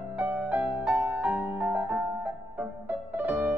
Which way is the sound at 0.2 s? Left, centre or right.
Right.